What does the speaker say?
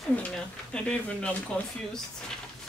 I mean, I don't even know, I'm confused.